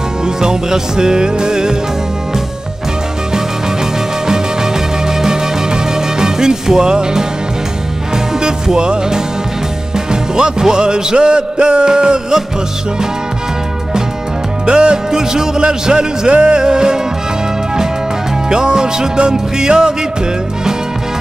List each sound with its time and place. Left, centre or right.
0.2 s music: right
5.0 s music: right
8.4 s music: right
14.7 s music: right
15.0 s music: right
18.5 s music: right